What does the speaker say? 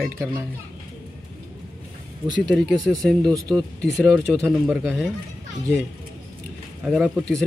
Tight करना है। उसी तरीके से सेम दोस्तों तीसरा और चौथा नंबर का है ये। अगर आपको तीसरे